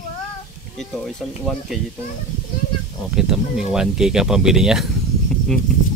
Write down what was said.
Ito, isang 1K itong. O, kita mo, may 1K ka pambili niya.